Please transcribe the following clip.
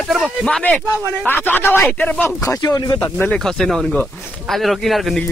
तेरो मामे आछ त भाइ, तेरो बाउ खस्यो उनको, धन्नले खसेन उनको। अहिले रोक यिनीहरूको निक्लि।